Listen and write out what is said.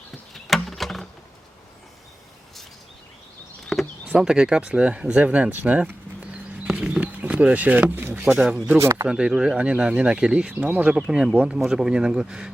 Są takie kapsle zewnętrzne, które się wkłada w drugą stronę tej rury, a nie na kielich. No może popełniłem błąd, może powinienem go